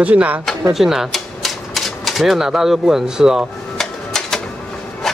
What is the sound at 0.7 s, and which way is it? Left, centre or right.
Speech, centre.